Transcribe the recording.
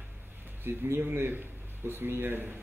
Вседневные посмеяния.